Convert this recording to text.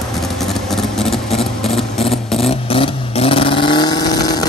(no speech)